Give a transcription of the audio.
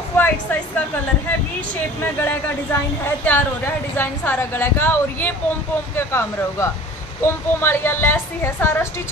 White सा इसका colour है, वी शेप में गले का डिजाइन है, तैयार हो रहा है डिजाइन सारा गले का। और ये पोम पोम के काम रहेगा, पोम पोम वाली लेस ही है, सारा स्टिच।